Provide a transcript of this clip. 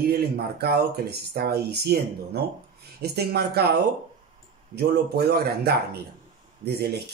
El enmarcado que les estaba diciendo, ¿no? Este enmarcado yo lo puedo agrandar, mira, desde la